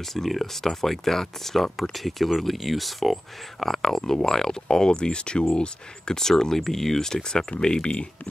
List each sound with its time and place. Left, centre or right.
0.1 s speech: centre; by 8.1 s left